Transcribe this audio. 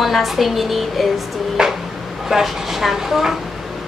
One last thing you need is the brush shampoo.